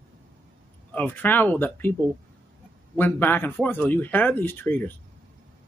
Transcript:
of travel that people went back and forth. So you had these traders.